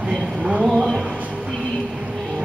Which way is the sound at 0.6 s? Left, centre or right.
Centre.